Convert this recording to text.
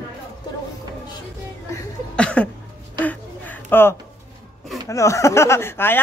Tulungan ko na siya. Oh. Ano? Kaya?